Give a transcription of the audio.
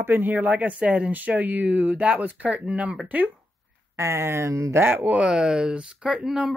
Up in here, like I said, and show you that was curtain number 2. And that was curtain number